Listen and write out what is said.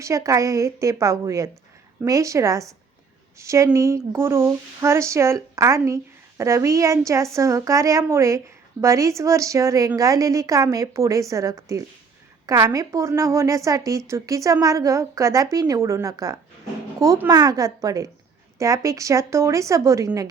काय आहे ते पाहूयात. मेष रास. शनी, गुरु, हर्षल आणि रवी यांच्या सहकार्यामुळे बरीच वर्ष रेंगाळलेली कामे पुढे सरकतील. कामे पूर्ण होण्यासाठी चुकीचा मार्ग कदापि निवडू नका, खूप महागात पडेल. त्यापेक्षा थोडे सबुरीनं.